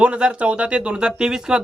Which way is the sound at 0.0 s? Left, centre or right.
Right.